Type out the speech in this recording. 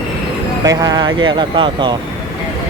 ไปหาแยกลาดพร้าวต่อ